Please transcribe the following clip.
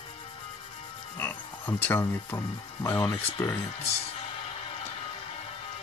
I'm telling you from my own experience.